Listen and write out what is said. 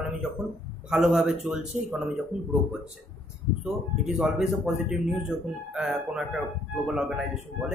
যখন ভালোভাবে চলছে, ইকোনমি যখন গ্রো করছে। So it is always a positive news যখন কোনো একটা গ্লোবাল অর্গানাইজেশন বলে।